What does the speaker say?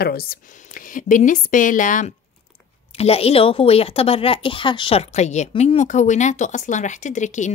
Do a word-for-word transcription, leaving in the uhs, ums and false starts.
Rose. بالنسبة ل لإله هو يعتبر رائحة شرقية، من مكوناته أصلا رح تدركي.